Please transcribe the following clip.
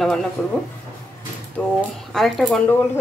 বান্না করব। তো আরেকটা গন্ডগোল।